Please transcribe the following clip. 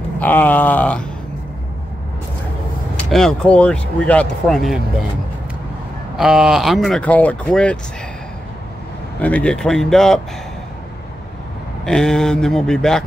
And of course, we got the front end done. I'm going to call it quits. Let me get cleaned up, and then we'll be back.